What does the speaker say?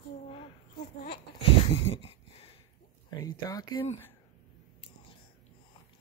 Are you talking?